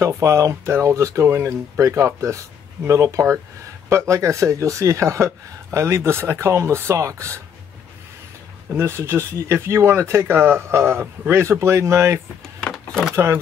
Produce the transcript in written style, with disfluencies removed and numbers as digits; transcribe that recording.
File that I'll just go in and break off this middle part. But like I said, you'll see how I leave this, I call them the socks. And this is just, if you want to take a razor blade knife, sometimes.